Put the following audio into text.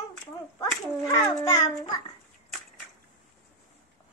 我是泡爸爸。